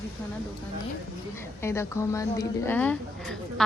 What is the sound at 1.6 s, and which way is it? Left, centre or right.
A woman's voice, centre.